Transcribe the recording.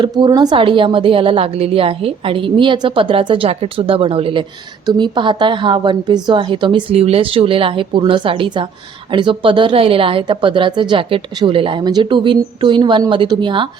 तर पूर्ण साडी यामध्ये याला लागलेली आहे आणि मी याचं पदराचं जॅकेटसुद्धा बनवलेलं आहे. तुम्ही पाहताय, हा वन पीस जो आहे तो मी स्लीवलेस शिवलेला आहे पूर्ण साडीचा आणि जो पदर राहिलेला आहे त्या पदराचं जॅकेट शिवलेलं आहे. म्हणजे 2 in 1मध्ये तुम्ही हा.